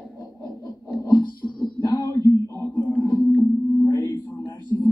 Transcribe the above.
Now, ye ogre, pray for mercy.